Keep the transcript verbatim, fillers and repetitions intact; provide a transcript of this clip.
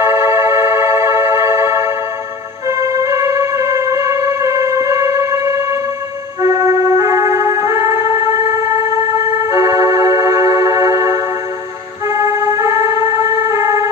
(no speech)